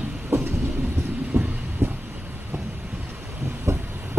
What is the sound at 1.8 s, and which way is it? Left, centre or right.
Vehicle, right.